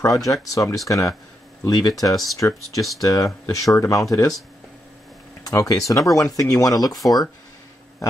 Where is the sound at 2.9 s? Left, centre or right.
Left.